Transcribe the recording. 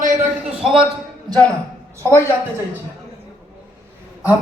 এটা কিন্তু সবার জানা, সবাই জানতে চাইছে।